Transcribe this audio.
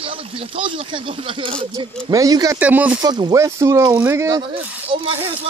I told you I can't go right here. Man, you got that motherfucking wetsuit on, nigga. Right here. Over my head.